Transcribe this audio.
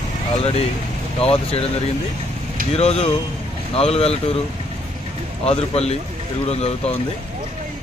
Already కవాతు చేయడం జరిగింది. ఈరోజు నాగులవెల్లటూరు, ఆదురుపల్లి తిరగడం జరుగుతూ ఉంది.